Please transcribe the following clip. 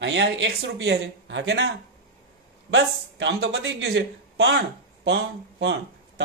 અહીંયા એક્સ રૂપિયા છે, હા કે ના? બસ, કામ તો પતી ગયું છે. પણ.